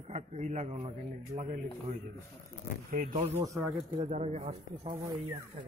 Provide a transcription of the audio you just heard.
এই লাগানো কেন, লাগাইলে তো হয়ে যাবে। সেই 10 বছর আগের থেকে যারা আসছে সব এই একটা।